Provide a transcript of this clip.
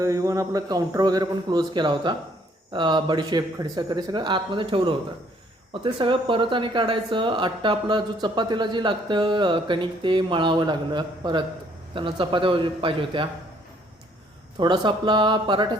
Even आपलं counter वगैरे पण क्लोज केला होता. बडीशेप, खडीसाखर हे सगळं आतमध्ये ठेवलं होतं. मग ते सगळं परत आणि काढायचं. आट्टा आपला जो चपातीला जे लागतं कणिक, ते मळावं लागलं परत. त्यांना चपात्या पाहिजे होत्या. थोडासा आपला पराठा.